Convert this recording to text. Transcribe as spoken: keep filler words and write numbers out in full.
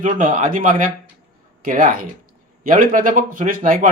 जोडणं आदी मागण्या केल्या आहेत. यावेळी प्राध्यापक सुरेश नाईकवाडे.